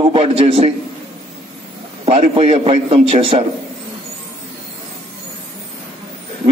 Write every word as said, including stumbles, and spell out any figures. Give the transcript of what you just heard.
తిరుగుబాటు చేసి పారిపోయే ప్రయత్నం చేశారు.